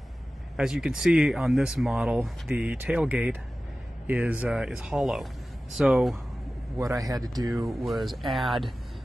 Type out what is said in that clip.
As you can see on this model, the tailgate is hollow. So what I had to do was add